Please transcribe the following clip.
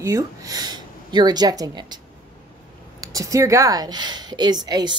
You, you're rejecting it. To fear God is a